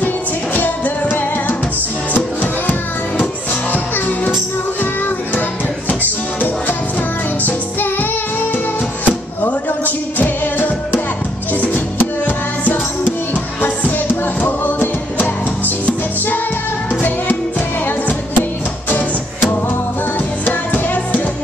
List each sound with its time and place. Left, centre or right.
0.6 s music: left
3.7 s music: left
7.4 s music: left
17.0 s music: left
20.4 s music: left